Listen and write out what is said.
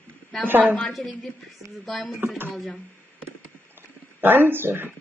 Ben Efendim? markete gidip diamond zırh alacağım. Diamond zırh.